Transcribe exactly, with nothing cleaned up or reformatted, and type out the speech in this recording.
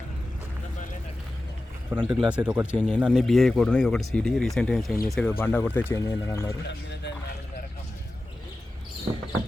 Front glass అయితే ఒకటి change అయింది. అన్ని బిఐ కోడ్ ఉన్నాయి. ఇది ఒకటి సీడీ రీసెంట్గా చేంజ్ చేశారు. బండ కొడితే చేంజ్ అయిందని అన్నారు.